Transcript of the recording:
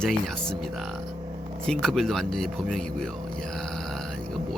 얕습니다. 팅커벨도 완전히 범용이고요. 이야, 이거.